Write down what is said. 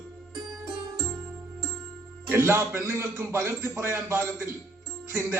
എല്ലാ പെണ്ണുങ്ങൾക്കും പകർത്തി പറയാൻ പാകത്തിൽ നിന്റെ.